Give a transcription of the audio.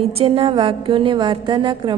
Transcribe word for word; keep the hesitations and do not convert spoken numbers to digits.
નીચેના વાક્યોને વાર્તાના ક્રમ.